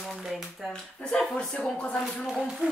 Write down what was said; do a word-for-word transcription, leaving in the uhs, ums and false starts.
Fondente. Lo sai forse con cosa mi sono confusa?